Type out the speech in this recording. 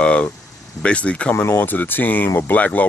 Basically coming on to the team of Black Law.